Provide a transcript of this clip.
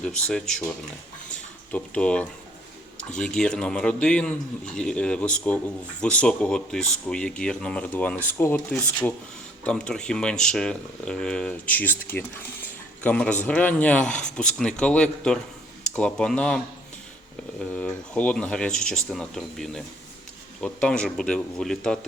Все чорне. Тобто ЄГР номер 1 високого тиску, ЄГР номер 2 низького тиску, там трохи менше чистки. Камера згорання, впускний колектор, клапана, холодна гаряча частина турбіни. От там же буде вилітати.